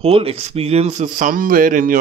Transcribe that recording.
Whole experience is somewhere in your